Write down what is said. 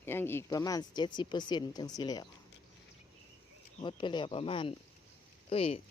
ยังอีกประมาณ 70% จั่งสิแล้ว หดไปแล้วประมาณ เอ้ย